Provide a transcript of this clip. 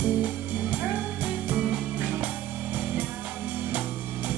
The pearls are sitting up now.